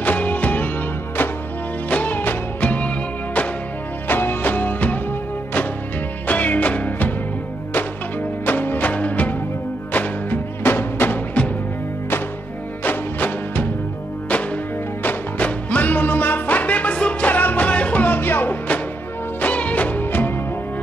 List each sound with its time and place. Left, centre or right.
0.0 s music: left
1.9 s music: left
4.1 s music: left
6.2 s music: left
8.5 s music: left
12.8 s music: left
15.0 s music: left